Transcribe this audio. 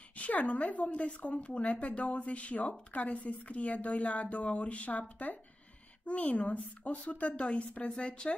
Și anume vom descompune pe 28, care se scrie 2 la a doua ori 7, minus 112.